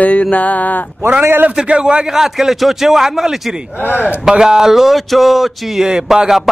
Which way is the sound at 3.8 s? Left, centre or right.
Left.